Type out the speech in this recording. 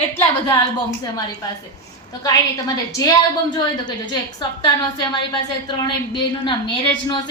એટલા બધા આલ્બમ છે અમારી પાસે. તો કાંઈ નહીં, તમારે જે આલ્બમ જોઈએ તો કહેજો. જો એક સપ્તાહનો છે અમારી પાસે, ત્રણેય બહેનોના મેરેજનો છે.